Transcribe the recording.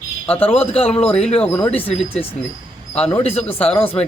ఆ తర్వాత కాలంలో రైల్వే ఒక నోటీస్ రిలీజ్ చేసింది. ఆ నోటీస్ యొక్క సారాంశం.